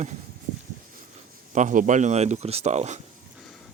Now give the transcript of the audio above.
Та глобально навіть до кристала.